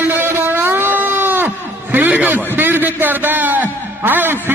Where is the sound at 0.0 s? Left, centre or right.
Right.